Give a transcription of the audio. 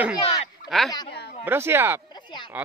Hah? Bedau siap?